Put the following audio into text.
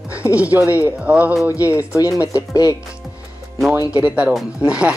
Y yo de, oye, estoy en Metepec, no en Querétaro.